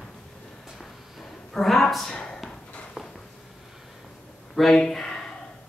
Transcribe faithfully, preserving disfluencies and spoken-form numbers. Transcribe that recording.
Perhaps, right?